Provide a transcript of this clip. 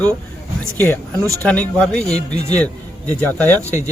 আজকে আনুষ্ঠানিকভাবে এই ব্রিজের যে যাতায়াত, সেই।